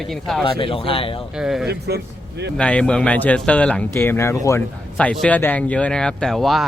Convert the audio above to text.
กินข้าว ไปร้องไห้แล้ว เออ ในเมืองแมนเชสเตอร์หลังเกมนะครับทุกคนใส่เสื้อแดงเยอะนะครับ แต่ว่า